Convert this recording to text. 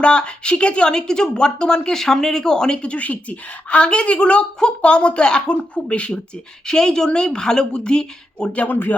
শিখেছি অনেক কিছু, বর্তমানকে সামনে রেখেও অনেক কিছু শিখছি। আগে যেগুলো খুব কম হতো, এখন খুব বেশি হচ্ছে। সেই জন্যই ভালো বুদ্ধি ওর যেমন।